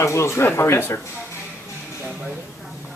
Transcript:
Good. How are you, sir?